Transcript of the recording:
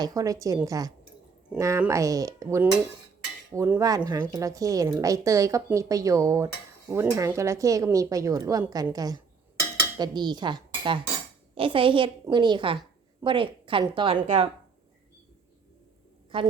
คอลลาเจนค่ะ น้ำไอ้วุ้นว่านหางจระเข้นะใบเตยก็มีประโยชน์ วุ้นหางจระเข้ก็มีประโยชน์ร่วมกันค่ะ ก็ดีค่ะค่ะไอ้ใส่เฮ็ดมื้อนี้ค่ะบ่ได้ขั้นตอนกับ ขั้น